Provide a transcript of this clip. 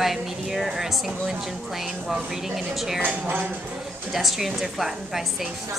By a meteor or a single-engine plane while reading in a chair at home. Pedestrians are flattened by safe